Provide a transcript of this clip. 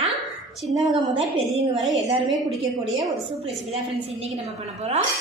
சின்னவங்க முதல் பெரியவங்க வரை எல்லாருமே குடிக்கக்கூடிய ஒரு சூப் ரெசிபி தான் ஃப்ரெண்ட்ஸ் இன்றைக்கி நம்ம பண்ண போகிறோம்.